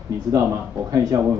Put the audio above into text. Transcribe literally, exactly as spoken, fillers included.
你知道吗？我看一下我。